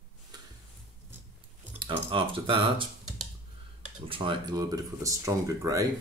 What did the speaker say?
Now after that, we'll try a little bit with a stronger grey.